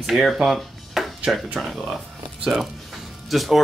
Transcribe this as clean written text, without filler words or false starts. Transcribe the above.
The air pump, check the triangle off. So just